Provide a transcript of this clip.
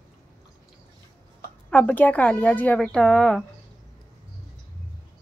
अब क्या खा लिया जिया बेटा?